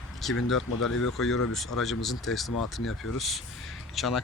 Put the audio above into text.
2004 model Iveco Eurobus aracımızın teslimatını yapıyoruz. Çanakkale.